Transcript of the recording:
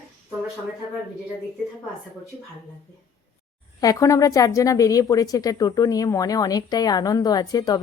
তোমরা সঙ্গে থাকো আর ভিডিওটা দেখতে থাকো, আশা করছি ভালো লাগবে। এখন আমরা চারজনা বেরিয়ে পড়েছি একটা টোটো নিয়ে। মনে অনেকটাই আনন্দ আছে, তবে।